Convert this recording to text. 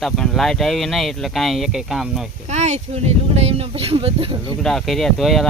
પણ લાઇટ આવી નહીં એટલે કાંઈ એકેય કામ ન થયું. કાંઈ થયું નહીં, લુગડા એમને બધા બધું. લુગડા કર્યા ધોયેલા.